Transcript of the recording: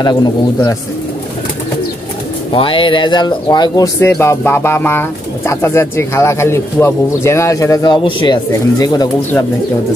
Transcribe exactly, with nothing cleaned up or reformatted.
কোনো কবুতর আছে, হয় রেজাল্ট হয় করছে বা বাবা মা, চাচা চাচি, খালা খালি, ফুয়া ফুফু, জেনারেল সেটা তো অবশ্যই আছে। এখন যে কটা কবুতর আপনি দেখতে পাচ্ছেন।